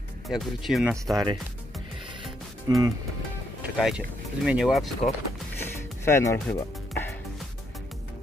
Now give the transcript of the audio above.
Jak wróciłem na stary. Czekajcie, zmienię łapsko. Fenol chyba.